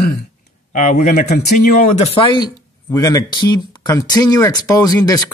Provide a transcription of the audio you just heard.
We're going to continue on with the fight. We're going to continue exposing this.